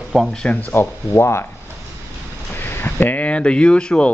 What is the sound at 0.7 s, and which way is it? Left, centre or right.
Speech, left.